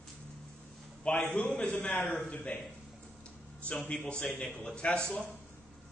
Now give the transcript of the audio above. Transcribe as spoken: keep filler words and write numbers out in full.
By whom is a matter of debate. Some people say Nikola Tesla.